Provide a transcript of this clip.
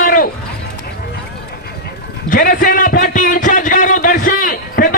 గారు, Janasena party incharge గారు దర్శి పెద్ద.